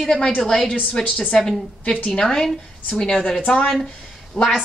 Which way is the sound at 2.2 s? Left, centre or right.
Centre.